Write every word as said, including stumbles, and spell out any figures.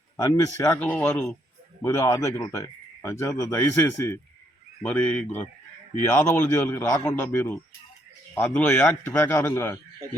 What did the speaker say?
అన్ని శాఖల వారు మరి ఆ దగ్గర ఉంటాయి. అంచేత దయచేసి మరి ఈ యాదవుల జోలికి రాకుండా మీరు అందులో యాక్ట్ ప్రకారంగా.